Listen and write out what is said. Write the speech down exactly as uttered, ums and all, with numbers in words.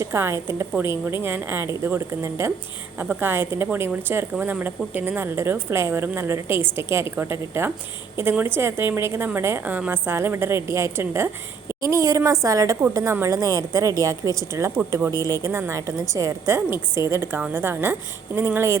കായത്തിന്റെ പൊടിയും കൂടി ഞാൻ ആഡ് ചെയ്ത് കൊടുക്കുന്നുണ്ട്. അപ്പോൾ കായത്തിന്റെ പൊടിയും കൂടി ചേർക്കുമ്പോൾ നമ്മുടെ പുട്ടിന് നല്ലൊരു ഫ്ലേവറും നല്ലൊരു ടേസ്റ്റൊക്കെ ആയിരിക്കോട്ടെ കിട്ടുക. ഇതും കൂടി ചേർത്ത് കഴിയുമ്പോഴേക്കും നമ്മുടെ മസാല ഇവിടെ റെഡി ആയിട്ടുണ്ട്. ഇനി ഈ ഒരു മസാലയുടെ കൂട്ട് നമ്മൾ നേരത്തെ റെഡിയാക്കി വെച്ചിട്ടുള്ള പുട്ടുപൊടിയിലേക്ക് നന്നായിട്ടൊന്ന് ചേർത്ത് മിക്സ് ചെയ്തെടുക്കാവുന്നതാണ്. ഇനി നിങ്ങൾ ഏത്